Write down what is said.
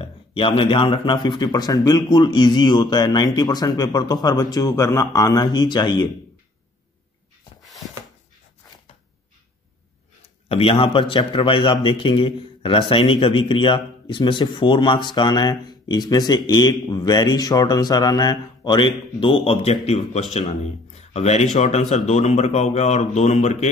ये आपने ध्यान रखना, 50% बिल्कुल इजी होता है, 90% पेपर तो हर बच्चे को करना आना ही चाहिए। अब यहाँ पर चैप्टर वाइज आप देखेंगे, रासायनिक अभिक्रिया, इसमें से 4 मार्क्स का आना है, इसमें से एक very short answer आना है और एक 2 ऑब्जेक्टिव क्वेश्चन आने हैं। अब very short answer 2 number का हो गया और 2 नंबर के।